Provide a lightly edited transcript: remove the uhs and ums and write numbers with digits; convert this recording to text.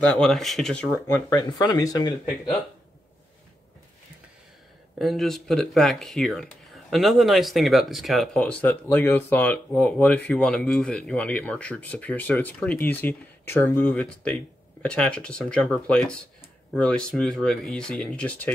That one actually just went right in front of me, so I'm going to pick it up and just put it back here. Another nice thing about this catapult is that LEGO thought, well, what if you want to move it? You want to get more troops up here. So it's pretty easy to remove it. They attach it to some jumper plates, really smooth, really easy, and you just take